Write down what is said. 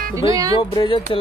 तो भाई जो ब्रेजा चला।